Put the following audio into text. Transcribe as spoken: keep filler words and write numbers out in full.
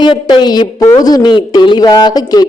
விஷயத்தை இப்போது நீ தெளிவாக கேட்க.